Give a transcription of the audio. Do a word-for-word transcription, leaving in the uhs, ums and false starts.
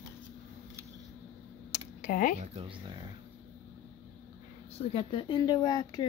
Okay. That goes there. So we got the Indoraptor.